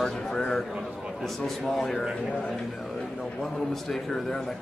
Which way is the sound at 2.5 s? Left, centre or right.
Centre.